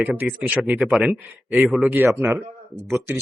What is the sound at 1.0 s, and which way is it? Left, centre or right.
Speech, centre.